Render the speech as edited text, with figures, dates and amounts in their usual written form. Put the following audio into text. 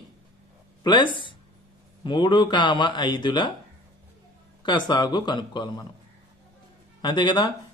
Plus 3, 5ల కసాగు కనుక్కోవాలి మనం, అంతే కదా.